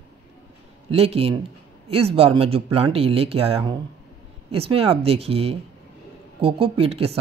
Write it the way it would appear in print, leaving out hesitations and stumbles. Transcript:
लेकिन इस बार मैं जो प्लांट ये लेके आया हूँ, इसमें आप देखिए कोकोपीट के